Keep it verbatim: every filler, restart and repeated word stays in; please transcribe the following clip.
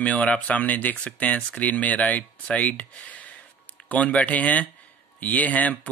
में और आप सामने देख सकते हैं स्क्रीन में राइट साइड कौन बैठे हैं, ये हैं।